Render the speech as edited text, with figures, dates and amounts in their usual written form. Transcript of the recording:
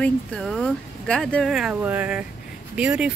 Going to gather our beautiful.